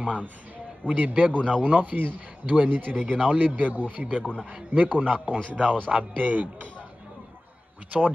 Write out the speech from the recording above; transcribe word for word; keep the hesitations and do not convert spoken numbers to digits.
Months. We dey beg una, we no fit do anything again. Na only beg we fit beg una. Make una consider us, abeg. With all.